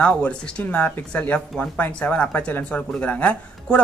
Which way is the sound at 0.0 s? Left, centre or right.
Centre.